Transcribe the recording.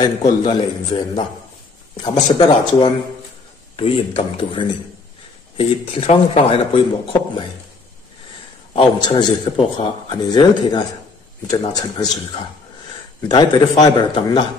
Enkawlna leh invenna a hmasa berah chuan tui in tam tur a ni. Hei thil hrang hrangah hian a pawimawh khawp mai. A awm chhan a zir te pawh kha a ni zel theihna intena chhan kan sawi kha. Dietary fiber tamna.